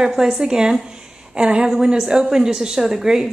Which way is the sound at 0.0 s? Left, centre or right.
Centre.